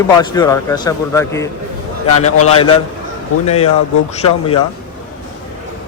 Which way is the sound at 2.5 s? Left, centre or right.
Centre.